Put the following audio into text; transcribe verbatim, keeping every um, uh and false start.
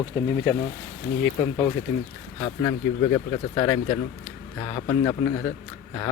शकता मी मित्रांनो. आणि हे पण पाहू शकता तुम्ही, हा पण आणखी वेगळ्या प्रकारचा चारा आहे मित्रांनो. तर हा पण आपण असं हा.